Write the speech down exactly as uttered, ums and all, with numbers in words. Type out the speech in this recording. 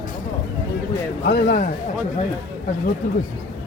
আরে না, একশো ষাট, একশো সত্তর করছি।